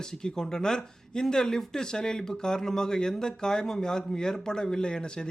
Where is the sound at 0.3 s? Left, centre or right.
Centre.